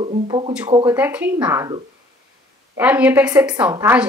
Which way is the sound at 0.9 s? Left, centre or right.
Centre.